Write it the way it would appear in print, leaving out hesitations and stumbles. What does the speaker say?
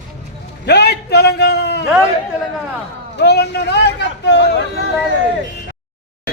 జై తెలంగాణ, జై తెలంగాణ. గోవన్న నాయకత్వం.